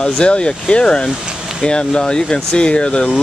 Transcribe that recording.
Azalea Karen, and you can see here they're